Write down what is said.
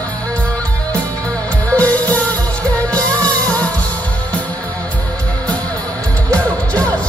We can't escape it. You just.